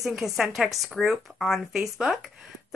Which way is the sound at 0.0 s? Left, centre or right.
Centre.